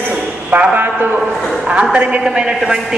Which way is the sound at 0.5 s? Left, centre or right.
Right.